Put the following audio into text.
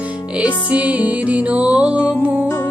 Esirin olmuş.